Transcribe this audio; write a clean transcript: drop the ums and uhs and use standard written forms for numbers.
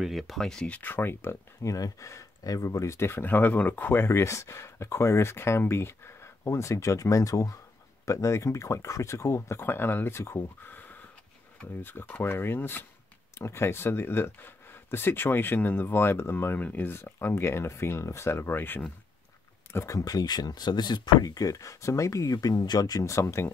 Really a Pisces trait, but you know, everybody's different. However, an Aquarius can be, I wouldn't say judgmental, but they can be quite critical. They're quite analytical, those Aquarians. Okay, so the situation and the vibe at the moment is I'm getting a feeling of celebration, of completion. So this is pretty good. So maybe you've been judging something.